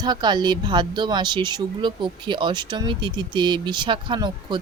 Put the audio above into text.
কালে ভাদ্র মাসের শুক্লপক্ষে অষ্টমী তিথিতে বিশাখা নক্ষত্রে।